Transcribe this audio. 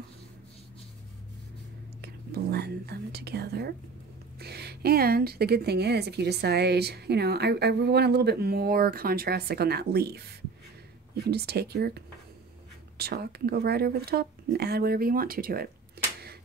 Gonna blend them together. And the good thing is, if you decide, you know, I want a little bit more contrast, like on that leaf, you can just take your chalk and go right over the top and add whatever you want to it.